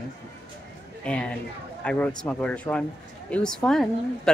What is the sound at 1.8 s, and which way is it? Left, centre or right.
A woman's voice, centre.